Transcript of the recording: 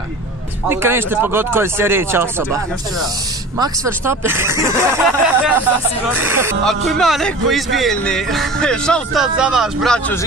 Nikad nećete pogoditi ko je sljedeća osoba. Max Verstappen. Ako ima neko iz Bijeljine, shout out za vas, braćo.